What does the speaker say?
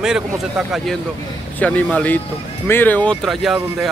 Mire cómo se está cayendo ese animalito. Mire otra allá donde.